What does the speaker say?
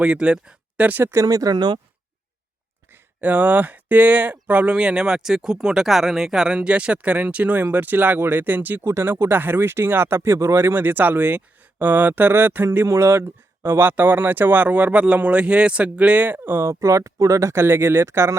बघितलेत. तर शेतकरी मित्रांनो, ते प्रॉब्लेम येण्यामागचे खूप मोठं कारण आहे, कारण ज्या शेतकऱ्यांची नोव्हेंबरची लागवड आहे त्यांची कुठं ना कुठं हार्वेस्टिंग आता फेब्रुवारीमध्ये चालू आहे. तर थंडीमुळं, वातावरणाच्या वारंवार बदलामुळं हे सगळे प्लॉट पुढं ढकलले गेलेत, कारण.